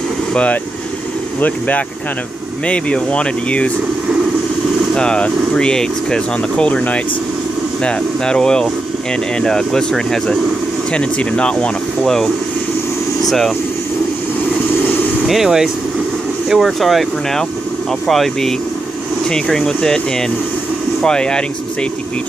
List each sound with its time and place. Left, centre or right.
0.3 s speech: centre
2.6 s speech: centre
4.9 s speech: centre
15.2 s speech: centre